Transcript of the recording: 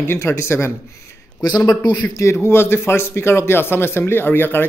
1937. Question number 258, who was the first Speaker of the Assam Assembly? আৰু ইয়াৰ correct.